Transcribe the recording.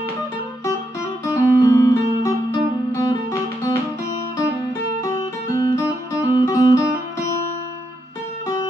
(no speech)